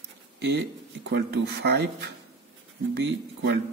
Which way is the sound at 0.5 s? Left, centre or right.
Right.